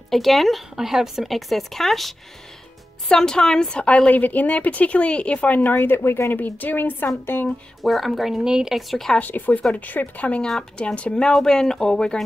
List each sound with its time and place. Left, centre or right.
0.1 s speech: centre
3.1 s a woman's voice: centre
4.1 s speech: left
5.8 s speech: left
6.3 s a woman's voice: left
7.8 s speech: centre
8.5 s speech: centre
9.2 s speech: left
11.0 s a woman's voice: left
11.3 s a woman's voice: centre